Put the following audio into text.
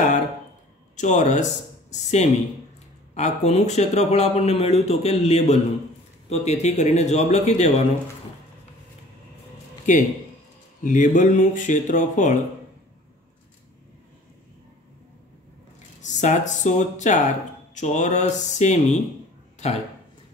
4 ચોરસ સેમી. આ કોનું ક્ષેત્રફળ આપણને મળ્યું? તો કે લેબલનું. તો તેથી કરીને જવાબ લખી દેવાનો કે લેબલનું ક્ષેત્રફળ 704 ચોરસ સેમી થાય.